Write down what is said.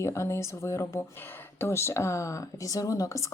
низу виробу. Тож, візерунок.